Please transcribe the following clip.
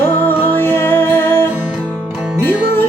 Niba.